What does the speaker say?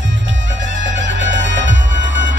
(no speech)